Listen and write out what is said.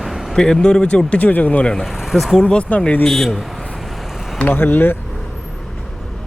ഇപ്പം എന്തോ ഒരു വെച്ച് ഒട്ടിച്ച് വെച്ചേക്കുന്ന പോലെയാണ്. ഇത് സ്കൂൾ ബസ് എന്നാണ് എഴുതിയിരിക്കുന്നത്. മഹലിൽ.